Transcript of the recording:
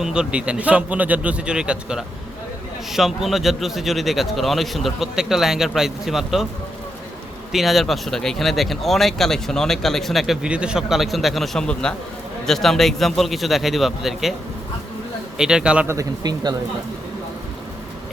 সুন্দর ডিজাইন, সম্পূর্ণ জারদৌসি জরির কাজ করা, সম্পূর্ণ জারদৌসি জরি দিয়ে কাজ করা, অনেক সুন্দর। প্রত্যেকটা লেহেঙ্গার প্রাইস দিচ্ছি মাত্র 3500 টাকা। এখানে দেখেন অনেক কালেকশন, অনেক কালেকশন। একটা ভিডিওতে সব কালেকশন দেখানো সম্ভব না, জাস্ট আমরা এক্সাম্পল কিছু দেখাই দিব আপনাদেরকে। এটার কালারটা দেখেন, পিঙ্ক কালার এটা।